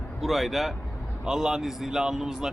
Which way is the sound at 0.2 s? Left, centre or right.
Centre.